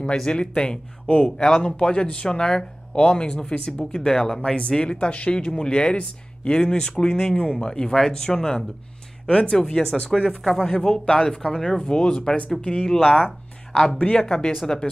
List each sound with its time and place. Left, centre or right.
0.0 s speech: centre
10.4 s a man's voice: centre
13.9 s speech: left
14.2 s speech: centre